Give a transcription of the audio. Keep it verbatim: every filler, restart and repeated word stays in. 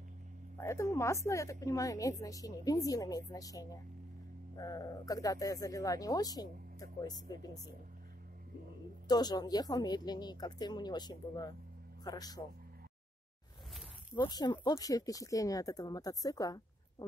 Поэтому масло, я так понимаю, имеет значение. Бензин имеет значение. Когда-то я залила не очень такой себе бензин. Тоже он ехал медленнее, как-то ему не очень было хорошо. В общем, общее впечатление от этого мотоцикла.